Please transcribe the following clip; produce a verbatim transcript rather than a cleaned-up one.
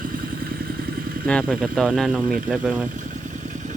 หน้าเพิ่นก็ต่อหน้าน้องมิดเลยเบิ่งเลย